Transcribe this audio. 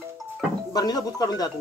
बरणीचा भूत काढून द्या तुम्ही.